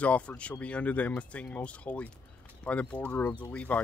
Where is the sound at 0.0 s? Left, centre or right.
Centre.